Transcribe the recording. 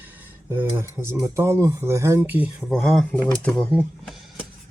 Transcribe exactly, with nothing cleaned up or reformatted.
Е, з металу, легенький, вага, давайте вагу.